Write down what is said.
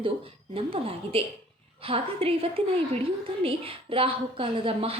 ನಂಬಲಾಗಿದೆ. ಹಾಗಾದರೆ ಇವತ್ತಿನ ಈ ವಿಡಿಯೋದಲ್ಲಿ ರಾಹುಕಾಲದ.